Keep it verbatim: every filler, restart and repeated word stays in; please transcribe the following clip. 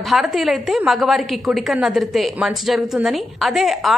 భారతీయులైతే మగవారికి కుడి కన్ను అదిరితే మంచి జరుగుతుందని, అదే.